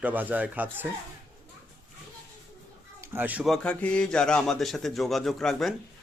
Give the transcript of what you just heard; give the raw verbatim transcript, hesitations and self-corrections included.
ভাজায় খাচ্ছে। আর শুভাকাঙ্ক্ষী যারা আমাদের সাথে যোগাযোগ রাখবেন।